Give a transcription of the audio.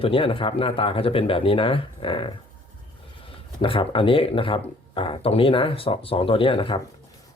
ตัวเนี้ยนะครับ หน้าตาเขาจะเป็นแบบนี้นะ นะครับ อันนี้นะครับตรงนี้นะสองตัวเนี้ยนะครับ